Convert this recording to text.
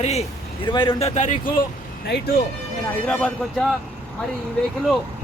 మరి 22వ తారీఖు నైటు నేను హైదరాబాద్కి వచ్చా. మరి ఈ వెహికల్.